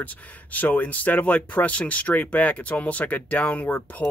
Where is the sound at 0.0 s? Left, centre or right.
Left.